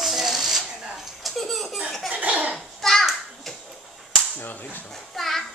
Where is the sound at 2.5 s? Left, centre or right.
Centre.